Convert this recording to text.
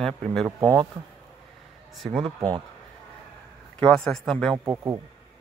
Né? Primeiro ponto. Segundo ponto. Que o acesso também é um pouco.